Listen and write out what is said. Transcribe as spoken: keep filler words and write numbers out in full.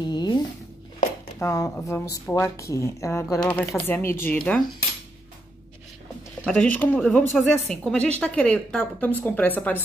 Então, vamos pôr aqui. Agora ela vai fazer a medida. Mas a gente, como, vamos fazer assim, como a gente tá querendo, tá, estamos com pressa para